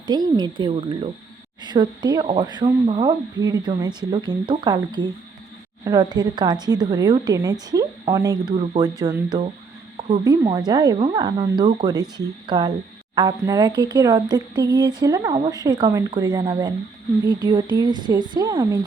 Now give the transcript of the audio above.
তেই মেতে উঠল। সত্যি অসম্ভব ভিড় জমেছিল কিন্তু কালকে। রথের কাঁচি ধরেও টেনেছি অনেক দূর পর্যন্ত। খুবই মজা এবং আনন্দও করেছি কাল। আপনারা কে কে রথ দেখতে গিয়েছিলেন অবশ্যই কমেন্ট করে জানাবেন। ভিডিওটির শেষে আমি।